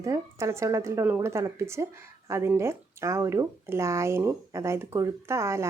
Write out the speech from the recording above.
ഇത് തിളച്ച വെള്ളത്തിലിട്ട് ഒന്നും കൂടി തിളപ്പിച്ച് അതിന്റെ ആ ഒരു ലായനി, അതായത് കൊഴുത്ത ആ.